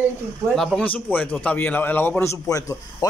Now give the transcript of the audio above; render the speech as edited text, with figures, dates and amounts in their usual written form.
La pongo en su puesto, está bien, la voy a poner en su puesto.